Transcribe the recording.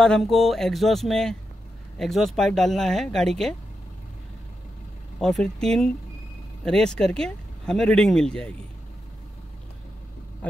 बाद हमको एग्जॉस्ट में एग्जॉस्ट पाइप डालना है गाड़ी के, और फिर 3 रेस करके हमें रीडिंग मिल जाएगी।